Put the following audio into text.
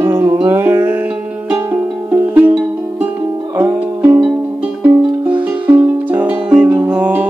Don't even know.